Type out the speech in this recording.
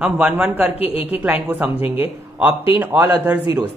हम 1 1 करके एक एक लाइन को समझेंगे। Obtain all other zeros.